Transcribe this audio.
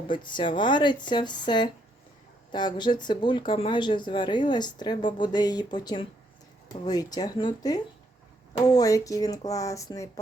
Робиться, вариться все. Так, вже цибулька майже зварилась, треба буде її потім витягнути. О, який він класний.